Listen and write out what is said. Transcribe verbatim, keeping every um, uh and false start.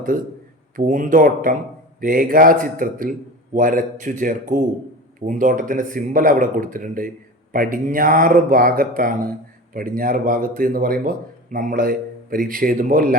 പൂന്തോട്ടം രേഖാചിത്രത്തിൽ വരച്ചു ചേർക്കൂ. പൂന്തോട്ടത്തിന്റെ സിമ്പൽ അവിടെ കൊടുത്തിട്ടുണ്ട്. പടിഞ്ഞാറ് ഭാഗത്താണ്. പടിഞ്ഞാറ് ഭാഗത്ത് എന്ന് പറയുമ്പോൾ നമ്മൾ പരീക്ഷ എഴുതുമ്പോൾ.